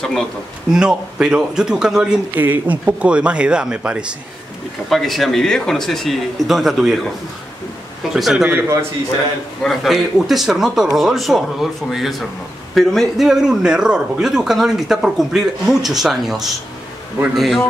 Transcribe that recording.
Cernotto. No, pero yo estoy buscando a alguien un poco de más edad, me parece. Y capaz que sea mi viejo, no sé si... ¿Dónde está tu viejo? Presentámelo. Viejo, a ver si será él. Buenas tardes. ¿Usted es Cernotto Rodolfo? Soy Rodolfo Miguel Cernotto. Pero debe haber un error, porque yo estoy buscando a alguien que está por cumplir muchos años. Bueno,